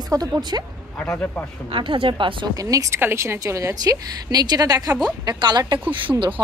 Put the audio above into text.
কত পড়ছে? 8500। 8500। ওকে, নেক্সট কালেকশনে চলে যাচ্ছি। নেক্সট যেটা দেখাবো, কালারটা খুব সুন্দর।